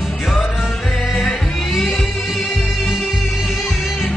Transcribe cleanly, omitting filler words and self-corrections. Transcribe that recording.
Yodelay.